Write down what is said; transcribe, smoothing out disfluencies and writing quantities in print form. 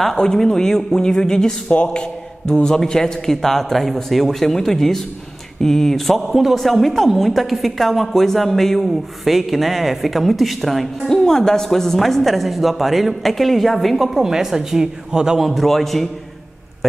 Ou diminuir o nível de desfoque dos objetos que está atrás de você. Eu gostei muito disso. E só quando você aumenta muito é que fica uma coisa meio fake, né? Fica muito estranho. Uma das coisas mais interessantes do aparelho é que ele já vem com a promessa de rodar o Android.